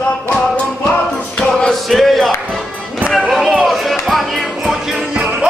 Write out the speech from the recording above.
Незабаром матушка Росія не поможе ані Путін, ні.